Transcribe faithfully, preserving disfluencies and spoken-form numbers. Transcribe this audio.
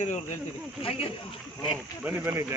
ಬನ್ನಿ ಬನ್ನಿ.